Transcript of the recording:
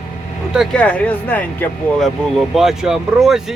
Ну, таке грязненьке поле було. Бачу амброзію.